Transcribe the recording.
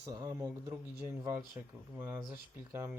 Amok, drugi dzień walczę, kurwa, ze szpilkami.